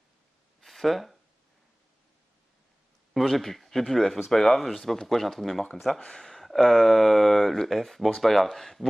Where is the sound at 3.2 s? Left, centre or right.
Centre.